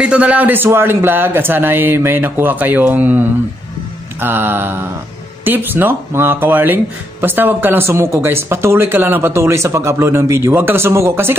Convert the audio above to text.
Dito na lang this Warling Vlog at sana ay may nakuha kayong tips, no, mga kawarling. Basta wag ka lang sumuko, guys. Patuloy ka lang ng patuloy sa pag-upload ng video. Wag kang sumuko kasi.